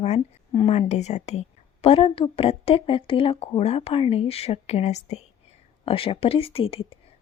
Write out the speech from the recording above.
मानले जाते. परंतु प्रत्येक व्यक्तीला घोडा पाळणे शक्य नसते. अशा परिस्थितीत.